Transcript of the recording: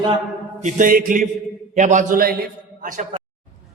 इथं एक लिफ्ट, या बाजूला लिफ्ट, अशा.